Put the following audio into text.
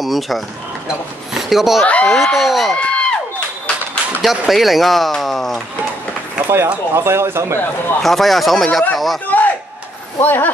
五場。呢個波好波啊！1比0啊！阿輝啊，阿輝開首名。阿輝啊，首名入球啊！喂。